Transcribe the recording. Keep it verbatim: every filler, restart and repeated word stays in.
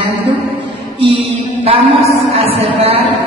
Y vamos a cerrar.